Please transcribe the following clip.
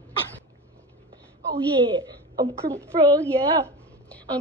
Oh yeah, I'm Kermit Frog, yeah. I'm